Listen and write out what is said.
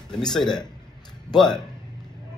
Let me say that. But